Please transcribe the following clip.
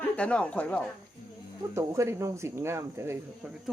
มีแต่น้องข่อยเว้า โตคือได้นุ่งสิ้นงามแท้เฮ้ย ข่อยไป